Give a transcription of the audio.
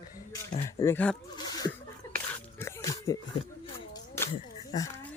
นะครับ